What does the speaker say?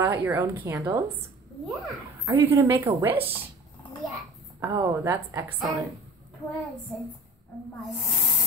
Out your own candles? Yeah. Are you going to make a wish? Yes. Oh, that's excellent. And presents on my.